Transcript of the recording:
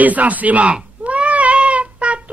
Licenciement. Ouais.